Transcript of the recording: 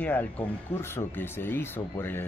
Al concurso que se hizo por